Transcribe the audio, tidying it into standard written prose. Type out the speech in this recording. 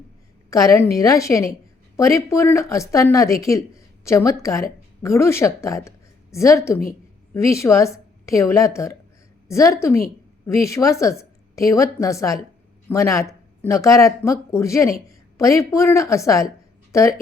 कारण निराशेने परिपूर्ण असताना देखील चमत्कार घडू शकतात, जर तुम्ही विश्वास ठेवला तर. जर तुम्ही विश्वासच ठेवत नसाल, मनात नकारात्मक ऊर्जेने परिपूर्ण असाल तर.